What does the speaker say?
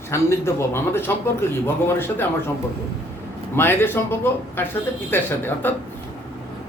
সান্নিধ্য পাবো। আমাদের সম্পর্ক কি? ভগবানের সাথে আমার সম্পর্ক, মায়েদের সম্পর্ক কার সাথে? পিতার সাথে। অর্থাৎ।